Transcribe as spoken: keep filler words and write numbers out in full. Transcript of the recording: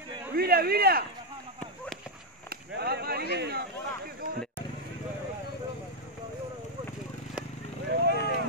ویلا ویلا.